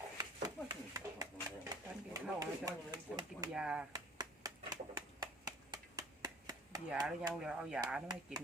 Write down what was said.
ฉันกินข้าวแล้วฉันกินยา ยาแล้วยังเดี๋ยวเอายามาให้กิน